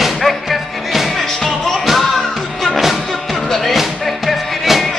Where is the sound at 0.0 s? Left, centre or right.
Centre.